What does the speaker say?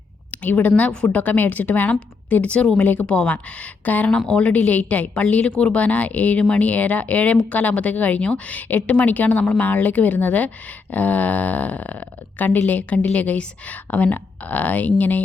ഇവിടുന്ന് ഫുഡൊക്കെ മേടിച്ചിട്ട് വേണം തിരിച്ച് റൂമിലേക്ക് പോവാൻ. കാരണം ഓൾറെഡി ലേറ്റായി. പള്ളിയിൽ കുർബാന 7 മണി 7:45 കഴിഞ്ഞു. 8 മണിക്കാണ് നമ്മൾ മാളിലേക്ക് വരുന്നത്. കണ്ടില്ലേ കണ്ടില്ലേ ഗൈസ്, അവൻ ഇങ്ങനെ.